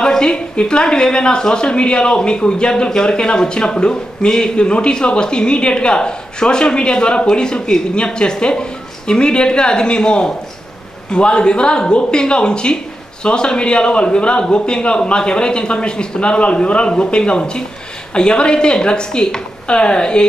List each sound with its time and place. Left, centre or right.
0.0 s a woman's voice: centre